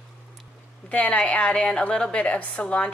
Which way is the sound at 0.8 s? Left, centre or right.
Left.